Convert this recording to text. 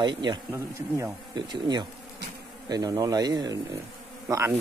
Lấy nhỉ, nó dự trữ nhiều. Dự trữ nhiều. Đây là nó lấy, nó ăn.